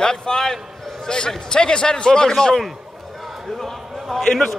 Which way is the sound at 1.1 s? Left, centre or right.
Left.